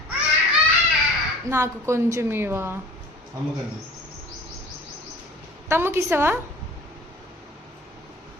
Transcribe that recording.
నాకు కొంచెం ఇవా? అమ్మకండి. తమ్ముకి ఇస్తావా?